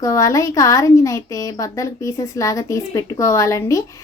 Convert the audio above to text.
ఇక ఆరెంజ్ని అయితే బద్దలకు పీసెస్ లాగా తీసి పెట్టుకోవాలండి.